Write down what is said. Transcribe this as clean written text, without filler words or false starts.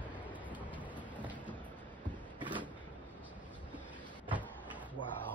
Wow.